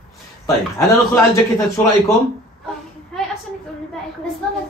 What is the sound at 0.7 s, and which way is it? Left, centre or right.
Speech, centre.